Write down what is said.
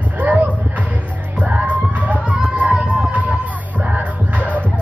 Like this, bottoms up, like this, bottoms up.